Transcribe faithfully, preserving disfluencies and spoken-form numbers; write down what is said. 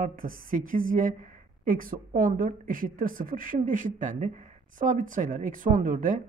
Artı sekiz y eksi on dört eşittir sıfır. Şimdi eşitlendi. Sabit sayılar eksi on dörde.